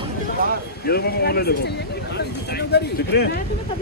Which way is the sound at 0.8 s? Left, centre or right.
Left.